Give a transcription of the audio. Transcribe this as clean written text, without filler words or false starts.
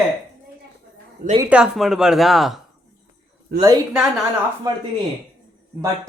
Light off ಮಾಡಬಾರ್ದಾ? ಲೈಟ್ನ ನಾನು of ಮಾಡ್ತೀನಿ, ಬಟ್ಟೆ.